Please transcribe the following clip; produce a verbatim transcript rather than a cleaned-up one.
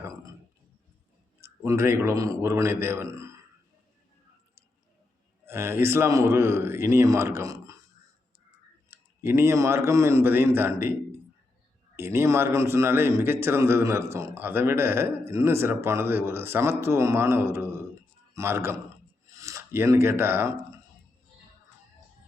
ஒன்றே குலம் ஒருவனே தேவன். இஸ்லாம் ஒரு இனிய மார்க்கம். இனிய மார்க்கம் என்பதையும் தாண்டி இனிய மார்க்கம்னு சொன்னாலே மிகச்சிறந்ததுன்னு அர்த்தம். அதை விட இன்னும் சிறப்பானது ஒரு சமத்துவமான ஒரு மார்க்கம். ஏன்னு கேட்டால்.